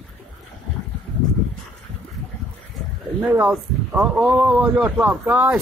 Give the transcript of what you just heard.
Nedaudz, o, ļoti labi. Kājas.